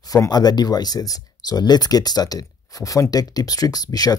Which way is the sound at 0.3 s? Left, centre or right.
Left.